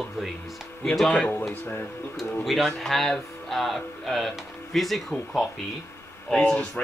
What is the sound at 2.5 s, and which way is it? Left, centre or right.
Speech, centre.